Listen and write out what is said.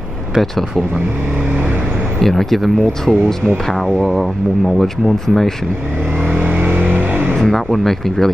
better for them. You know, give them more tools, more power, more knowledge, more information. And that would make me really